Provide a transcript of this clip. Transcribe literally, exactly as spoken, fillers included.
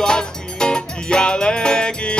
Assim, que alegre.